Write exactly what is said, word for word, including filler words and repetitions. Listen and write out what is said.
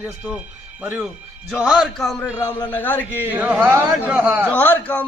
చేస్తూ మరియు జోహార్ కామ్రేడ్ రాములన్న గారికి, జోహార్. కామ్రేడ్.